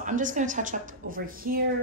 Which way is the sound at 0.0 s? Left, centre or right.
Right.